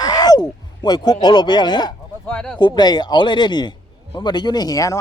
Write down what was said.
ว โอ้ย คุบเอาโลดไปยังเนี่ย คุบได้เอาเลยเด้นี่ มันบ่ได้อยู่ในแหเนาะ